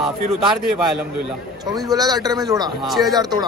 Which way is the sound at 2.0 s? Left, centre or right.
Centre.